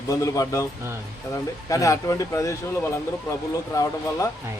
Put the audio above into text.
ఇబ్బందులు పడ్డాం కదండి. కానీ అటువంటి ప్రదేశంలో వాళ్ళందరూ ప్రభుల్లోకి రావడం వల్ల.